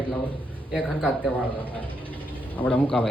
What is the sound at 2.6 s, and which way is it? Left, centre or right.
Speech, centre.